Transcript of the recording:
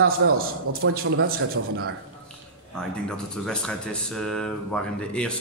Klaas Wels, wat vond je van de wedstrijd van vandaag? Nou, ik denk dat het een wedstrijd is waarin de eerste